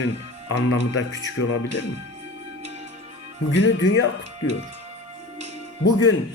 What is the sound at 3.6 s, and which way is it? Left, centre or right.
Speech, left.